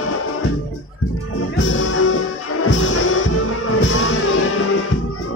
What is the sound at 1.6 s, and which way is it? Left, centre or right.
Music, left.